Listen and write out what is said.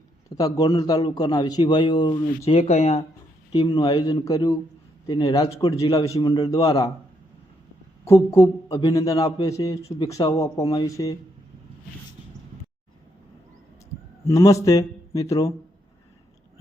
તથા ગોંડલ તાલુકાના વીસીભાઈઓને જે કાંઈ આ ટીમનું આયોજન કર્યું તેને રાજકોટ જિલ્લા વીસી મંડળ દ્વારા ખૂબ ખૂબ અભિનંદન આપે છે, શુભેચ્છાઓ આપવામાં આવી છે. નમસ્તે મિત્રો.